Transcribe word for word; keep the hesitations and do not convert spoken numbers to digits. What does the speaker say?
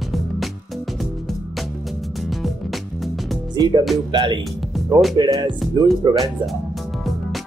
G W Bailey, role played as Louis Provenza.